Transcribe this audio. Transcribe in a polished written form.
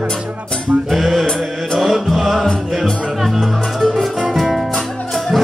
Pero no han de lograr nada.